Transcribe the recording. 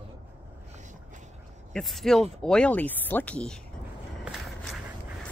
It feels oily, slicky.